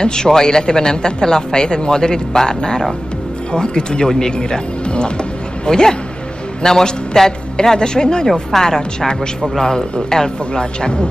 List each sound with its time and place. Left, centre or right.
0.0 s a woman's voice: left
5.7 s a woman's voice: centre